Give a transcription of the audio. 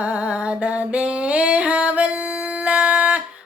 ದೇಹವೆಲ್ಲ.